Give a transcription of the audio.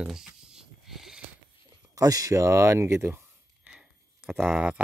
Kasian gitu. Kata.